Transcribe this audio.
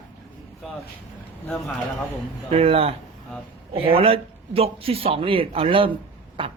ก็เริ่มหายแล้วครับผม เลย ครับ โอ้โหแล้วยกที่สองนี่เอาเริ่มตัด